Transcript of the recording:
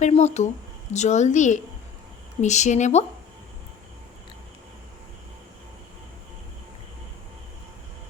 মতো জল দিয়ে মিশিয়ে নেব।